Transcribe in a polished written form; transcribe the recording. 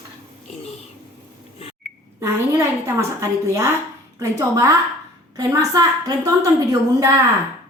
Ini. Nah, inilah yang kita masak tadi itu ya. Kalian coba, kalian masak, kalian tonton video Bunda.